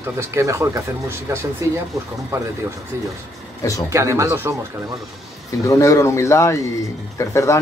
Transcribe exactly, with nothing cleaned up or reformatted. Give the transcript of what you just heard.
Entonces, qué mejor que hacer música sencilla, pues con un par de tíos sencillos. Eso. Que además lo somos, que además lo somos. Cinturón negro en humildad y tercer dan.